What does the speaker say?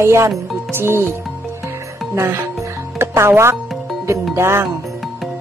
Buci. Nah, ketawak gendang.